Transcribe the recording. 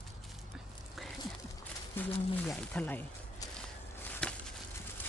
ยังไม่ใหญ่เท่าไหร่